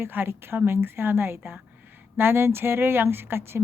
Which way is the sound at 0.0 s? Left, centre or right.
Right.